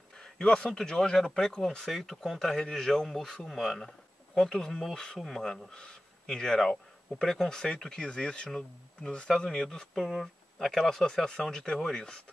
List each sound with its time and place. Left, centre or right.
0.4 s a man's voice: centre